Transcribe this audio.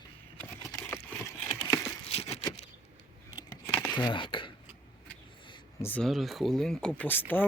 Так. Зараз хвилинку поставлю.